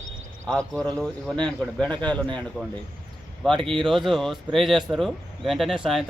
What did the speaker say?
ఆకుకూరలు ఇవి ఉన్నాయనుకోండి, బెండకాయలు ఉన్నాయనుకోండి, వాటికి ఈరోజు స్ప్రే చేస్తారు. వెంటనే సాయంత్రం.